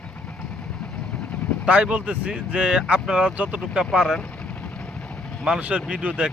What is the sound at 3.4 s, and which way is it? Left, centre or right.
Speech, right.